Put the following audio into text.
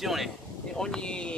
Ogni